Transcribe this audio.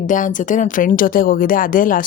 ಅನ್ಸುತ್ತೆ. ನನ್ನ ಫ್ರೆಂಡ್ ಜೊತೆಗೆ ಹೋಗಿದ್ದೆ, ಅದೇ ಲಾಸ್ಟ್.